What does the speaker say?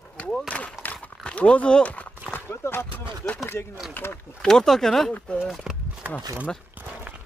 Оозу Өтө катуу эмес, өтө жеңил эмес. Орто экен, а? Орто. Мына, туугандар.